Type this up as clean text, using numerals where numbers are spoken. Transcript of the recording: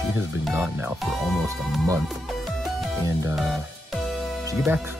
She has been gone now for almost a month, and she get back.